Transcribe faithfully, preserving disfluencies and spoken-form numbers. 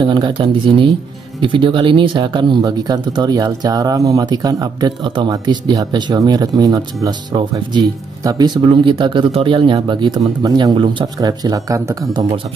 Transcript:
Dengan Kak Chan di sini. Di video kali ini saya akan membagikan tutorial cara mematikan update otomatis di H P Xiaomi Redmi Note sebelas Pro lima G. Tapi sebelum kita ke tutorialnya, bagi teman-teman yang belum subscribe, silakan tekan tombol subscribe.